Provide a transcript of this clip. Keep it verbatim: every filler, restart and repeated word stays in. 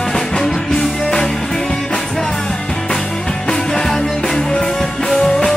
And if you gave me the time, think I'd make it worth your.